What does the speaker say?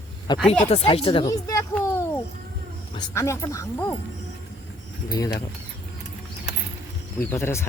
আর পুঁই পাতার সাইজটা দেখো। জিনিস দেখো, আমি একটা ভাঙবো। ভেঙে দেখো পুঁই পাতার।